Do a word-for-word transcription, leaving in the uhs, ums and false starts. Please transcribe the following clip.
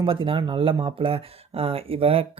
பார்த்தீங்கன்னா நல்ல மாப்பிள்ளை, இவ.